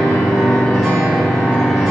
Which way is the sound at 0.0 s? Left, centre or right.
Centre.